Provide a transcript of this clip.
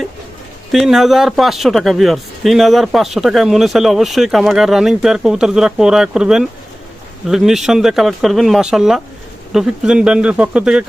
3500 টাকা ভিউয়ার্স, 3500 টাকায় মনে চাইলে অবশ্যই কামাগার রানিং পেয়ার কবুতর জোড়া ক্রয় করবেন, নিঃসন্দেহে কালেক্ট করবেন। মাশাল্লাহ, রফিক পিজন ব্র্যান্ডের পক্ষ থেকে।